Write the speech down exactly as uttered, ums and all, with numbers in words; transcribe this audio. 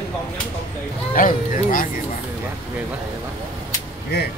Ừ, ghê quá, ghê quá, ghê quá, ghê quá, ghê quá. Ghê.